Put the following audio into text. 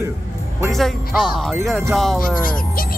What do you say? Oh, you got $1.